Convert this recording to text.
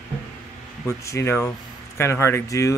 Which, you know, it's kind of hard to do.